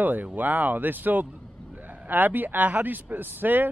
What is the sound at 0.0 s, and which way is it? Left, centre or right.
A man's voice, right.